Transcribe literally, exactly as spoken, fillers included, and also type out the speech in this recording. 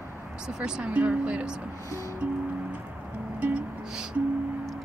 It's the first time we've ever played it, so.